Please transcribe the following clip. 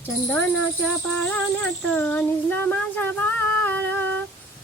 चंदनाच्या पाळण्यात निजला माझा बाळ.